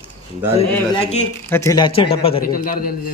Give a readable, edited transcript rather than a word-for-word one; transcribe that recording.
थैला अच्छे डब्बा धर।